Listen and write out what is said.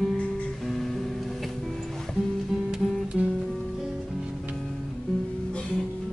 (no speech)